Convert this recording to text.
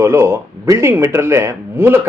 Building ಮೆಟೀರಿಯಲ್ಲೇ ಮೂಲ.